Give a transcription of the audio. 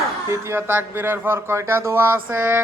তৃতীয় তাকবীরের পর কয়টা দোয়া আছে?